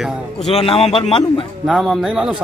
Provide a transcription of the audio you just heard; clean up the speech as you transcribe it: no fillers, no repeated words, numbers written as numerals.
कुछ नाम पर मालूम है? नाम हम नहीं मालूम।